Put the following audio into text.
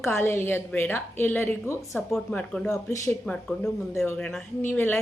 ಕಾಲೆಳೆಯೋದು ಬೇಡ. ಎಲ್ಲರಿಗೂ ಸಪೋರ್ಟ್ ಮಾಡಿಕೊಂಡು, ಅಪ್ರಿಷಿಯೇಟ್ ಮಾಡಿಕೊಂಡು ಮುಂದೆ ಹೋಗೋಣ. ನೀವೆಲ್ಲ.